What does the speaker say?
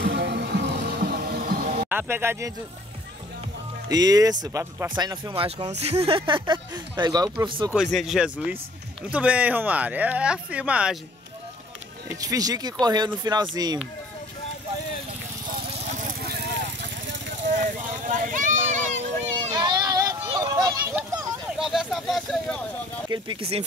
A pegadinha de... Isso, pra sair na filmagem como se... É igual o professor Coisinha de Jesus. Muito bem, Romário. É a filmagem. A gente fingiu que correu no finalzinho. Aquele piquezinho.